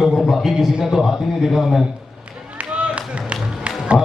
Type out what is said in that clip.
बाकी किसी का तो हाथ ही नहीं दिखा मैं।